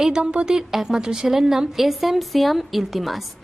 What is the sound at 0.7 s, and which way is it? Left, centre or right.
Speech, centre.